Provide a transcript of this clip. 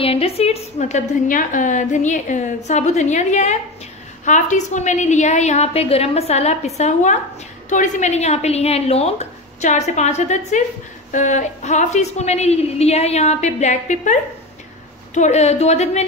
Coriander seeds मतलब साबुत धनिया लिया है। हाफ टी स्पून मैंने लिया है यहाँ पे गरम मसाला पिसा हुआ। थोड़ी सी मैंने यहाँ पे ली है लौंग, 4 से 5 अदद सिर्फ। हाफ टी स्पून मैंने लिया है यहाँ पे ब्लैक पेपर, 2 अदद मैंने।